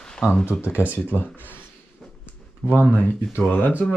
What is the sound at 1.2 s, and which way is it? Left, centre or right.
Speech, left.